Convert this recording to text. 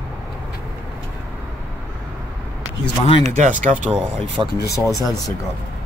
He's behind the desk after all. I fucking just saw his head stick up.